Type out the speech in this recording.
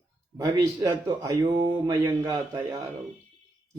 భవిష్యత్తు అయోమయంగా తయారవుతుంది.